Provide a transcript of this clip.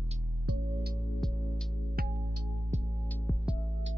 (no speech)